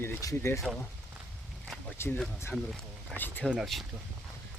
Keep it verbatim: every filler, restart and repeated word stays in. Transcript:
일이 치유돼서 멋진 산으로 또 다시 태어날 수 있도록.